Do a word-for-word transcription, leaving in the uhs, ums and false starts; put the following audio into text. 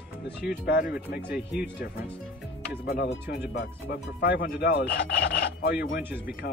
This huge battery, which makes a huge difference, is about another two hundred bucks. But for five hundred dollars, all your winches become